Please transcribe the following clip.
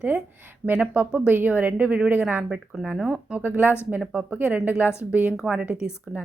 అయితే మినపప్పు బియ్యం రెండు విడివిడిగా నానబెట్టుకున్నాను. ఒక గ్లాసు మినపప్పుకి 2 గ్లాసులు బియ్యం క్వాంటిటీ తీసుకున్నాను.